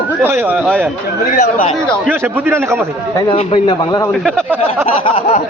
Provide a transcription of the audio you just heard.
ওই, ওই, ওই। কিয় শ্যাম্পু দিনা নি কাম আছে? তাই না, ভাই না, বাংলা সাবান।